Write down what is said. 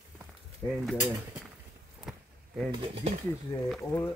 And this is all.